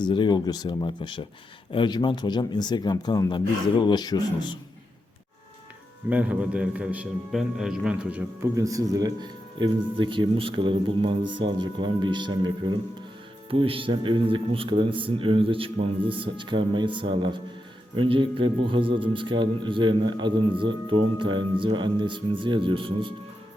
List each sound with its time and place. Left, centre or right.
0.0 s speech: centre
6.1 s a man's voice: centre
13.5 s a man's voice: right